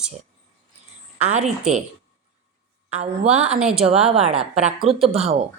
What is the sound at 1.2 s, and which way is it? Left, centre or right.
Speech, right.